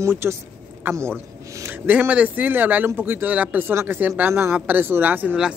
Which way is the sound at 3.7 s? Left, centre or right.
Right.